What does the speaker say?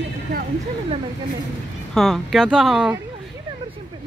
क्या उनसे मिलना? मैंने कहा नहीं। हाँ, क्या था? हाँ। उनकी मेंबरशिप।